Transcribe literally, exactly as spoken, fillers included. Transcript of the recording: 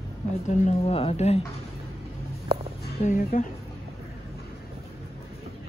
I don't know what are they. There you go.